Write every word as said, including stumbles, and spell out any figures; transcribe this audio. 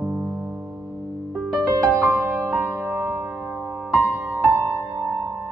(no speech)